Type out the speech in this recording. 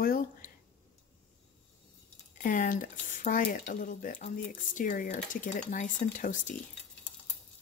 Oil and fry it a little bit on the exterior to get it nice and toasty.